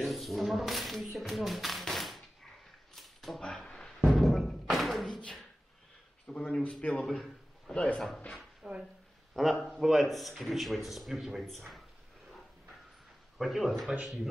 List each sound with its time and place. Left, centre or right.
0.0 s speech: centre
2.9 s a sound: centre
4.1 s music: centre
6.5 s speech: centre
7.1 s a sound: centre
7.7 s speech: centre
8.6 s speech: centre
9.3 s a man's voice: centre
13.4 s a man's voice: centre